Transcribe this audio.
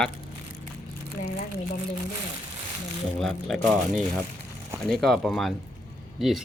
แมงลักนี่บำรุงด้วย แมงลักแล้วก็นี่ครับ อันนี้ก็ประมาณ